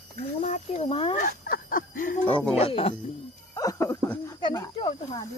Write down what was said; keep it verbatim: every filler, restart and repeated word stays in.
Bunga mati tu, Mak. Oh, bunga mati. Bukan hidup tu, Mak.